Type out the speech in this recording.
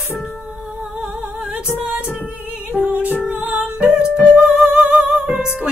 Not that he no trumpet blows. Going